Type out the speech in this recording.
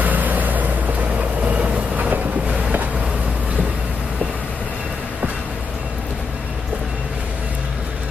(no speech)